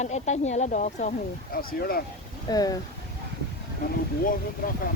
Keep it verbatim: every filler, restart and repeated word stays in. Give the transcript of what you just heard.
Äta hela dag, sa hon. Jag ser det. เออ Men att gå hundrafem.